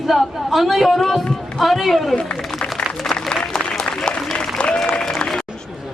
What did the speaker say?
Anıyoruz, arıyoruz.